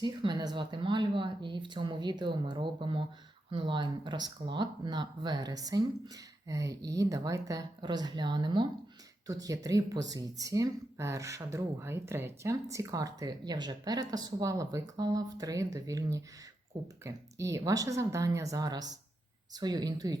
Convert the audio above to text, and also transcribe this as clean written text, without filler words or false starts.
Всіх, мене звати Мальва, і в цьому відео ми робимо онлайн-розклад на вересень. І давайте розглянемо. Тут є три позиції: перша, друга і третя. Ці карти я вже перетасувала, виклала в три довільні кубки. І ваше завдання зараз свою інтуїцію.